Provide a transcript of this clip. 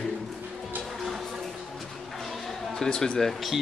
So this was the key